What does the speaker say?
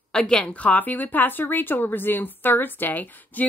Again, Coffee with Pastor Rachel will resume Thursday, June